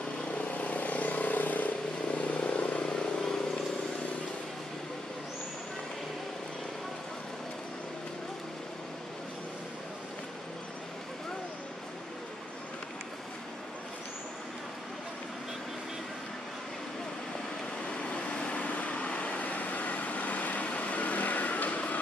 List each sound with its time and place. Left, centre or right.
0.2 s vehicle: left
2.1 s vehicle: left
2.8 s vehicle: left
17.8 s vehicle: left